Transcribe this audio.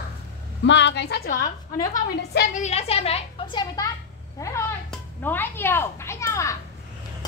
Mà cảnh sát trưởng, còn nếu không thì xem cái gì đã xem đấy, không xem thì tắt. Thế thôi, nói nhiều, cãi nhau à?